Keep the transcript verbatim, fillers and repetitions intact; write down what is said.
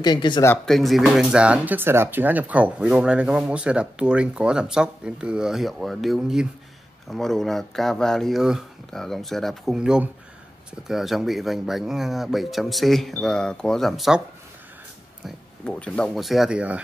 Kênh kênh xe đạp, kênh review đánh giá những chiếc xe đạp chính hãng nhập khẩu. Video hôm nay lên các bác mẫu xe đạp Touring có giảm sóc đến từ hiệu Dewin, model là Cavalier, dòng xe đạp khung nhôm, trang bị vành bánh bảy trăm C và có giảm sóc. Đấy, bộ chuyển động của xe thì.